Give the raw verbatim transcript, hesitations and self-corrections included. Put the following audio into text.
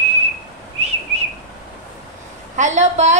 Hello.